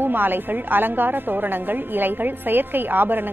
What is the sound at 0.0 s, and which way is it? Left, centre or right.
A woman's voice, right.